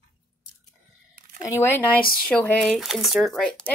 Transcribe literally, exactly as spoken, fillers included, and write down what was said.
Anyway, nice Shohei insert right there.